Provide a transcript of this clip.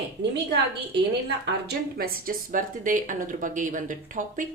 ನಿಮಗಾಗಿ ಏನೆಲ್ಲ urgent messages ಬರ್ತಿದೆ ಅನ್ನೋದ್ರ ಬಗ್ಗೆ ಈ ಒಂದು ಟಾಪಿಕ್.